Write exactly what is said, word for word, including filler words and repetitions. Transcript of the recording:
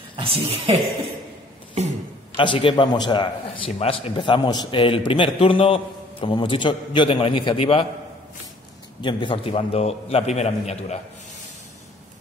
Así que... Así que vamos a, sin más, empezamos el primer turno. Como hemos dicho, yo tengo la iniciativa. Yo empiezo activando la primera miniatura.